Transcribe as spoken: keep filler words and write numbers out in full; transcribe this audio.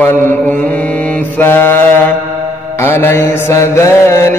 والأنثى أليس ذلك.